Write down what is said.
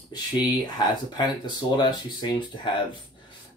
She has a panic disorder. She seems to have